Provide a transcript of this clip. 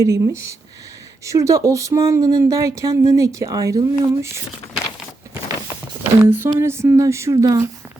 Şurada Osmanlı'nın derken nın eki ayrılmıyormuş. Sonrasında şurada.